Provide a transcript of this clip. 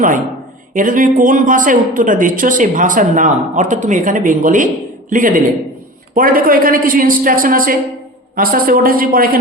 নয়, এটা তুমি কোন ভাষায় উত্তরটা দিচ্ছ সেই ভাষার নাম, অর্থাৎ তুমি এখানে বেঙ্গলি লিখে দিলে। পরে দেখো এখানে কিছু ইনস্ট্রাকশন আছে, আস্তে আস্তে ওঠেছি। পরে এখানে।